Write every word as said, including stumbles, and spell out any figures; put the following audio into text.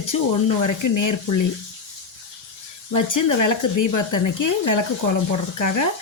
வச்சு ஒன்று வரைக்கும் நேர் புள்ளி வச்சு இந்த விளக்கு தீபத்தன்னைக்கு விளக்கு கோலம் போடுறதுக்காக.